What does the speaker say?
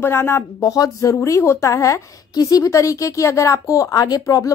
बनाना बहुत ज़रूरी होता है। किसी भी तरीके की अगर आपको आगे प्रॉब्लम।